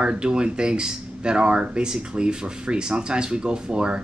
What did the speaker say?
Doing things that are basically for free. Sometimes we go for